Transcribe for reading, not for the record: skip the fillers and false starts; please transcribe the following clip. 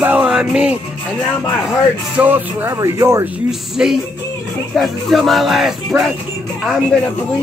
On me, and now my heart and soul is forever yours, you see? Because until my last breath, I'm gonna believe.